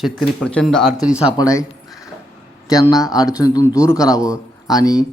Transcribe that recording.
शेतकरी प्रचंड अडचणी सापड आहे, त्यांना अडचणीतून दूर करावं आणि.